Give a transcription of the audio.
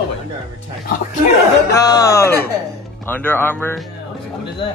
Under Armour tag. No! Under Armour. What is that?